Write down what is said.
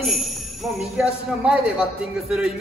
もう右足の前でバッティングするイメ